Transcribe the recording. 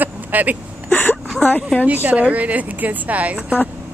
Somebody. My hand You got it right at a good time.